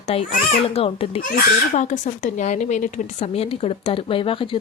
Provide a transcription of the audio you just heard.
అనుకూలంగా ఉంటుంది. మీ ప్రేమ భాగస్వామితో న్యాయమైనటువంటి సమయాన్ని గడుపుతారు. వైవాహిక